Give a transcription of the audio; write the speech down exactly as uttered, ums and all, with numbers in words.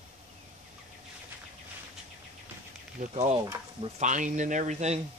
Look all refined and everything.